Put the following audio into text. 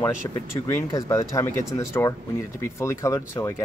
Want to ship it too green because by the time it gets in the store, we need it to be fully colored so it